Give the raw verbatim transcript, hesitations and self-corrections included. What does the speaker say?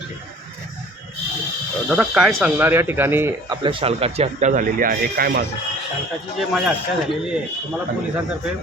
दादा, काय सांगणार, या ठिकाणी आपल्या शालकाची हत्या झालेली आहे, काय मागणी? शालकाची जे माझी हत्या झालेली आहे, तुम्हाला पोलिसांतर्फे.